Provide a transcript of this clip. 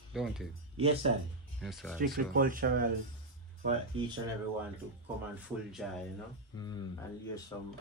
Don't it? Yes, sir. Yes, sir. Strictly cultural for each and every one to come and full joy, you know, and hear some.